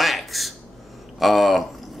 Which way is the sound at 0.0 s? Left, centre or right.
Centre.